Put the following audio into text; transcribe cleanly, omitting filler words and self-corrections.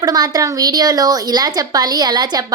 ఇప్పుడు మాత్రం వీడియోలో ఇలా చెప్పాలి అలా చెప్పాలి.